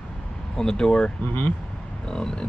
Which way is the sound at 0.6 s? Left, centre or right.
Centre.